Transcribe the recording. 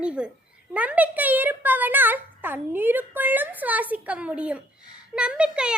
நம்பிக்கை இருப்பவனால் தண்ணீருக்குள்ளும் சுவாசிக்க முடியும். நம்பிக்கை.